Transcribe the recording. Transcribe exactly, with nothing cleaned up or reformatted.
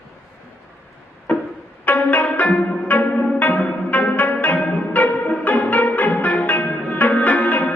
(no speech)